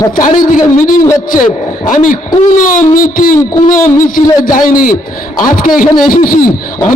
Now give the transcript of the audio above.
চারিদিকে মিটিং হচ্ছে, আমি কোনো মিটিং কোনো মিছিলে যাইনি। আজকে এখানে এসেছি।